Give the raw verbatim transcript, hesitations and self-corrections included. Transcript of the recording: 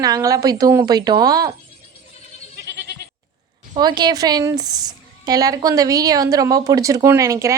நாங்களாம் போய் தூங்க போயிட்டோம். ஓகே ஃப்ரெண்ட்ஸ், எல்லாருக்கும் இந்த வீடியோ வந்து ரொம்ப பிடிச்சிருக்கும்னு நினைக்கிறேன்.